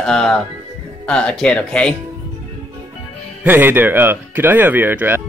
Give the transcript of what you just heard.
A kid, okay? Hey there, could I have your address?